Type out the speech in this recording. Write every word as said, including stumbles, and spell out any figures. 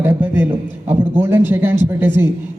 డెబ్బై వేలు. అప్పుడు golden shake hands పెట్టేసి.